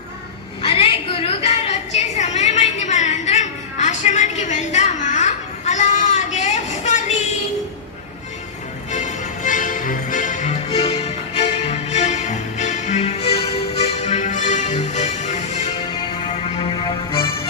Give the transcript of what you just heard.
అరే, గురువు గారు వచ్చే సమయమైంది, మనందరం ఆశ్రమానికి వెళ్దామా? అలాగే ఫనీ.